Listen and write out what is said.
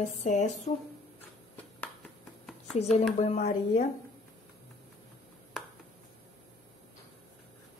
Excesso. Fiz ele em banho-maria.